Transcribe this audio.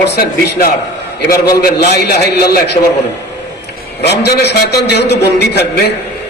পড়ছেন 20 না 8? এবার বলবেন লা ইলাহা ইল্লাল্লাহ 100 বার বলেন। রমজানে শয়তান যেহেতু বন্দী থাকবে,